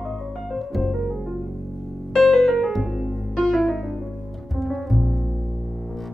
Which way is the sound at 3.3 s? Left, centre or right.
Centre.